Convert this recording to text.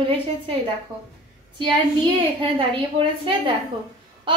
চলে এসেছে, দেখো চেয়ার নিয়ে এখানে দাঁড়িয়ে পড়েছে, দেখো।